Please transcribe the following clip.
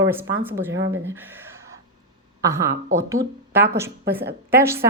Responsible. Ага, отут також те ж саме.